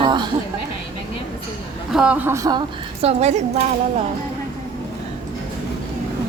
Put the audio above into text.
ของอื่นไปให้แม่แง่ไปซื้อ อ๋อ ส่งไปถึงบ้านแล้วเหรอ?